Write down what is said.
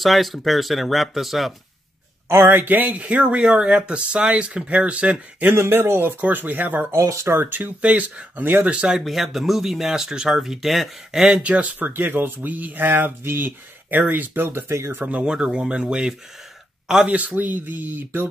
Size comparison and wrap this up. All right, gang, here we are at the size comparison. In the middle, of course, we have our All-Star Two-Face. On the other side, we have the Movie Masters Harvey Dent. And just for giggles, we have the Ares Build-A-Figure from the Wonder Woman wave. Obviously, the